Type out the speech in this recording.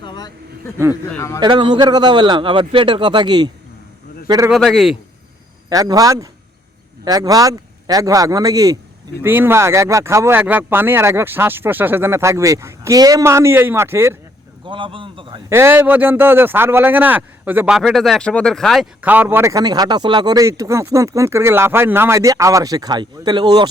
এটা তো মুখের কথা বললাম, আবার পেটের কথা কি? পেটের কথা কি? এক ভাগ, এক ভাগ, এক ভাগ, মানে কি তিন ভাগ। এক ভাগ খাবো, এক ভাগ পানি, আর এক ভাগ শ্বাস প্রশ্বাসের জন্য থাকবে। কে মানি এই মাঠের? গলা পর্যন্ত খাই। এই পর্যন্ত যে স্যার বলে না, ওই যে বাফেটে যে 100 পদের খায়, খাওয়ার পরে খানিক হাঁটা চলা করে একটু কুন কুন করে লাফায় নামাই দিয়ে আবার সে খায়। তাহলে ও।